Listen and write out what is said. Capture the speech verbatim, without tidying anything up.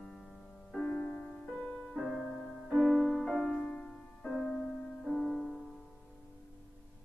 (no speech)